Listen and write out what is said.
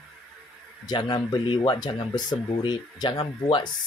Jangan berliwat, jangan bersemburit, jangan buat.